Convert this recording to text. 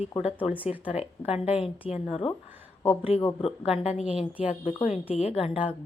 ಕೂಡ ತೊಳಸಿರ್ತಾರೆ. ಗಂಡ ಹೆಂಡತಿ ಅನ್ನೋರು ಒಬ್ರಿಗೊಬ್ರು, ಗಂಡನಿಗೆ ಹೆಂಡತಿ ಆಗಬೇಕು, ಹೆಂಡತಿಗೆ ಗಂಡ ಆಗಬೇಕು.